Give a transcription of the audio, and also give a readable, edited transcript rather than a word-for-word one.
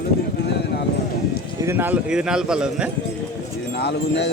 ఇది నాలుగు పళ్ళు ఉంది. ఇది నాలుగు ఉంది.